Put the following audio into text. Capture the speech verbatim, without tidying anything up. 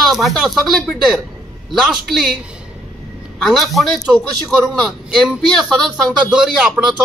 भाटां सगळें पिड्डेर. लास्टली हांगा कोणें चवकशी करूंक ना. M P A सदांच सांगता दर्या आपणाचो.